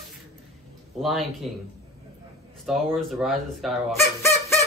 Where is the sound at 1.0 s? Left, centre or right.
Centre.